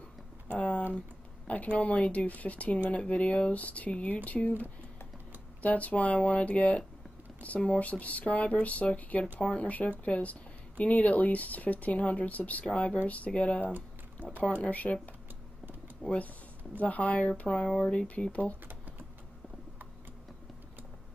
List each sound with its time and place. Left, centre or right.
0.6 s typing: left
1.5 s speech: left
13.7 s typing: right
14.6 s speech: left
16.0 s speech: left